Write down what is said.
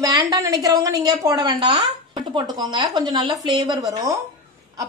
வேண்டாம்னு நினைக்கிறவங்க நீங்க போட வேண்டாம், மட்டும் போட்டுக்கோங்க, கொஞ்சம் நல்ல ஃப்ளேவர் வரும்.